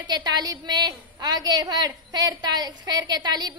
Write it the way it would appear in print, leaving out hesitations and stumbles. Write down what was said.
के तालिब में आगे बढ़, खैर के तालिब।